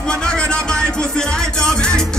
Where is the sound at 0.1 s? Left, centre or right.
Centre.